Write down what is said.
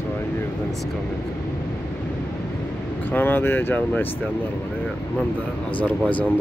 Yerdən skameyka. Kanadaya gəlmək istəyənlər var. Mən də Azərbaycanda.